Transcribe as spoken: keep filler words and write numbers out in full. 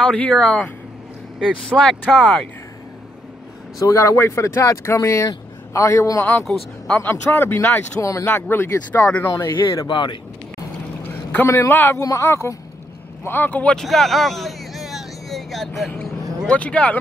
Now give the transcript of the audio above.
Out here, uh, it's slack tide. So we gotta wait for the tide to come in. Out here with my uncles. I'm, I'm trying to be nice to them and not really get started on their head about it. Coming in live with my uncle. My uncle, what you got, uncle? Uh, he, he ain't got nothing. What you got?